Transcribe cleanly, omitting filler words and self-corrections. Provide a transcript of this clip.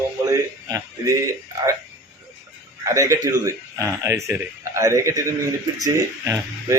നമ്മള് ഇത് അരയെ കെട്ടിയിടുന്നത്. അത് ശരി. അരയെ കെട്ടിയിട്ട് മീനെ പിടിച്ച്.